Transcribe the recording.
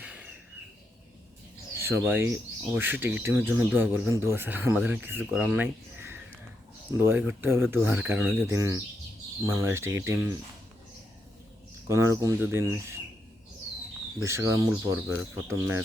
সবাই অবশ্যই ক্রিকেট টিমের জন্য দোয়া করবেন। দোয়া ছাড়া আমাদের আর কিছু করার নাই, দোয়াই করতে হবে। দোয়ার কারণে যদি বাংলাদেশ ক্রিকেট টিম কোনোরকম যদি বিশ্বকাপের মূল পর্বের প্রথম ম্যাচ।